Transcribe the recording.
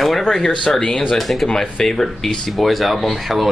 And whenever I hear sardines, I think of my favorite Beastie Boys album, Hello